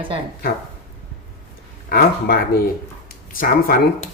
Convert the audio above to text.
ซั่น ครับ เอาบาทนี้สามฝัน